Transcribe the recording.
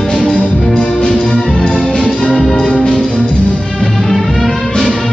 (no speech)